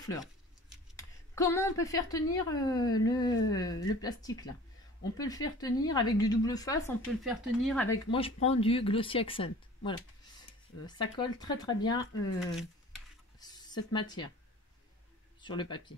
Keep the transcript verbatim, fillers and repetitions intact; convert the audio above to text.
Fleurs. Comment on peut faire tenir euh, le, le plastique là? On peut le faire tenir avec du double face, on peut le faire tenir avec... Moi je prends du Glossy Accent. Voilà. Euh, ça colle très très bien euh, cette matière sur le papier.